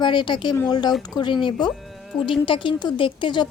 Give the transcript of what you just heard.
এবার এটাকে mould out করে নেব। পুডিংটা কিন্তু দেখতে যত